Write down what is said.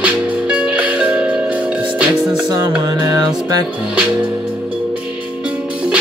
Was texting someone else back then.